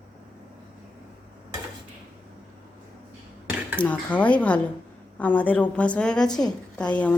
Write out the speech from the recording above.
না খাওয়াই ভালো, আমাদের অভ্যাস হয়ে গেছে, তাই।